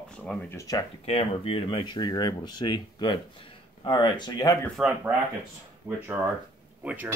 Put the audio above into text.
So let me just check the camera view to make sure you're able to see. Good. All right, so you have your front brackets, which are